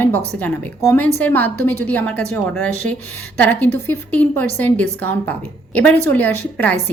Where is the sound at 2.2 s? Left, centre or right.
Right.